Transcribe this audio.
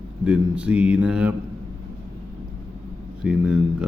เด่น4นะครับ 41